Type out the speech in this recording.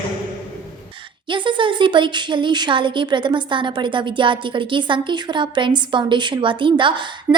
SSLC ಪರೀಕ್ಷೆಯಲ್ಲಿ ಶಾಲೆಗೆ ಪ್ರಥಮ ಸ್ಥಾನ ಪಡೆದ ವಿದ್ಯಾರ್ಥಿಗಳಿಗೆ ಸಂಕೇಶ್ವರ ಫ್ರೆಂಡ್ಸ್ ಫೌಂಡೇಶನ್ ವತಿಯಿಂದ.